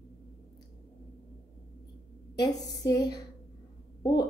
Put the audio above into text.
É ser o